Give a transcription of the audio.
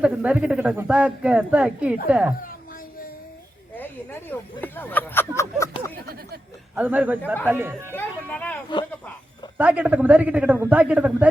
தரிக்கிட்ட கிட்டக்கும் தாக்க தாக்கிட்ட. ஏய், என்னடி உன் புரியல வர? அது மாதிரி கொஞ்சம் தள்ளி. சொல்லுங்கப்பா. தாக்கிட்டத்துக்கும் தறிக்கிட்ட கிட்டக்கும் தாக்கிட்டத்துக்கும்.